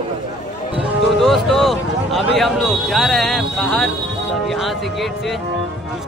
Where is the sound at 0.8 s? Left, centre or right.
Centre.